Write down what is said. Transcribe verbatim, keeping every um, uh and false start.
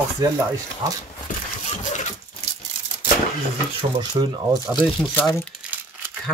Auch sehr leicht ab. Diese sieht schon mal schön aus. Aber ich muss sagen,